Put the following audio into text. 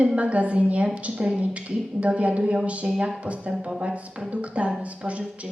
W tym magazynie czytelniczki dowiadują się, jak postępować z produktami spożywczymi.